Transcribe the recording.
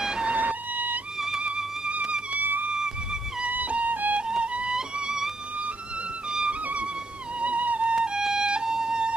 (no speech)